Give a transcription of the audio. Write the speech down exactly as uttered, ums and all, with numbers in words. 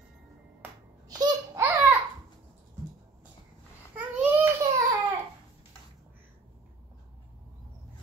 Here. I'm here.